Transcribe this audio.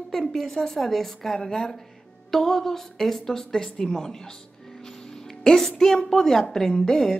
Empiezas a descargar todos estos testimonios. Es tiempo de aprender.